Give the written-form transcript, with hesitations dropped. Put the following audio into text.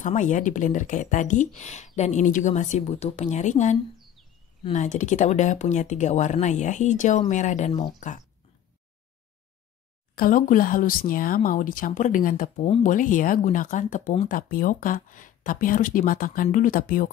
Sama ya di blender kayak tadi, dan ini juga masih butuh penyaringan. Nah, jadi kita udah punya 3 warna ya, hijau, merah, dan mocha. Kalau gula halusnya mau dicampur dengan tepung, boleh ya gunakan tepung tapioka. Tapi harus dimatangkan dulu.